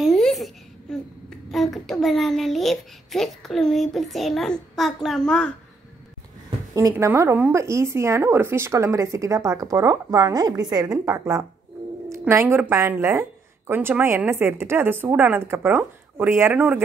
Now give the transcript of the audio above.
Welcome to Banana Leaf. Fish குழம்பு எப்படி செய்யலாம்னு பார்க்கலாமா? இன்றைக்கி நம்ம ரொம்ப ஈஸியான ஒரு ஃபிஷ் குழம்பு ரெசிபி தான் பார்க்க போகிறோம். வாங்க எப்படி செய்கிறதுன்னு பார்க்கலாம். நான் இங்கே ஒரு பேனில் கொஞ்சமாக எண்ணெய் சேர்த்துட்டு அது சூடானதுக்கப்புறம் ஒரு 200